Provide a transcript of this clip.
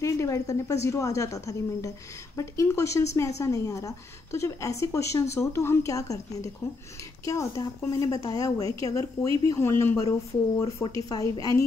Divide करने पर 0 आ जाता था reminder, but in questions में ऐसा नहीं आ रहा। तो जब ऐसे क्वेश्चंस हो तो हम क्या करते हैं, देखो क्या होता है, आपको मैंने बताया हुआ है कि अगर कोई भी होल नंबर हो 4, 45, एनी।